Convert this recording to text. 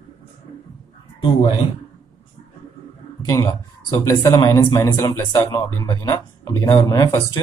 2y, ஓகேங்களா? So plus எல்லாம் minus, minus எல்லாம் ப்ளஸ் ஆகணும் அப்படின்னு பார்த்தீங்கன்னா நம்மளுக்கு என்ன வரும்னா ஃபர்ஸ்ட்.